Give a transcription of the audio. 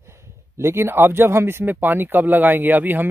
लेकिन अब जब हम इसमें पानी कब लगाएंगे, अभी हम